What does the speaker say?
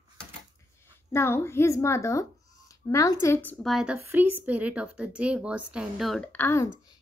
Now his mother, melted by the free spirit of the day, was tendered and